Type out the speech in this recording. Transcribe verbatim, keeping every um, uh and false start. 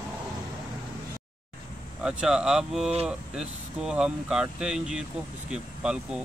अच्छा, अब इसको हम काटते हैं अंजीर को, इसके फल को।